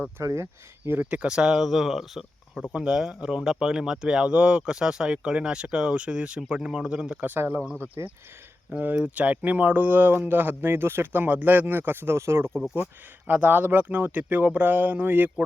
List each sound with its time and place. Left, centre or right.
0.2 s speech: right
1.1 s speech: centre
7.3 s speech: right
13.2 s speech: right